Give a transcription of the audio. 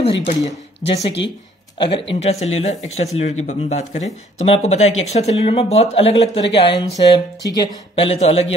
भरी पड़ी है। जैसे कि अगर intracellular extra cellular की बात करें तो मैं आपको बताया कि एक्स्ट्रा सेल्यूलर में बहुत अलग अलग तरह के आयंस है, ठीक है। पहले तो अलग ही।